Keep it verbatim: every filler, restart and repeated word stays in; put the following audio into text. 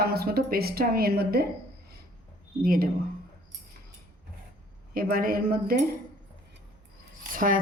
চামচ মতো পেস্টটা আমি এর মধ্যে দিয়ে দেব। এবারে এর মধ্যে সয়া।